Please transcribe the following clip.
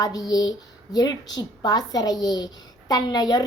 ஆவியே, எழுச்சி பாசறையே, தன்னை.